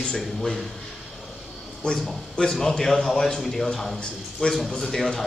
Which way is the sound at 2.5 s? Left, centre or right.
Centre.